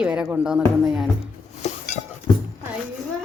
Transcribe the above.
വരെ കൊണ്ടുവന്നിട്ടുണ്ട് ഞാൻ.